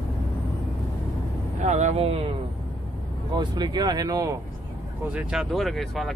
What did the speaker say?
Ela leva um, igual eu expliquei, uma Renault coseteadora, que eles falam.